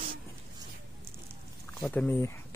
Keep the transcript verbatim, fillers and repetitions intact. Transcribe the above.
ก็จะมี